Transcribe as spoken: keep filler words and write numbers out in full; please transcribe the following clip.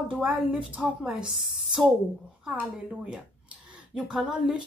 Do I lift up my soul. Hallelujah. You cannot lift